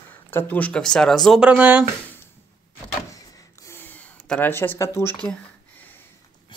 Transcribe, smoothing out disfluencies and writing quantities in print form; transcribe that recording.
Катушка вся разобранная. Вторая часть катушки.